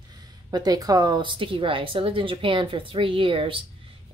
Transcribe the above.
What they call sticky rice. I lived in Japan for 3 years.